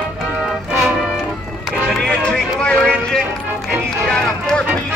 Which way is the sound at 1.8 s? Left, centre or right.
Centre.